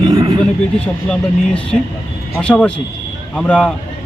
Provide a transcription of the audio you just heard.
দোকানে পেয়েছি সবগুলো আমরা নিয়ে এসেছি। পাশাপাশি আমরা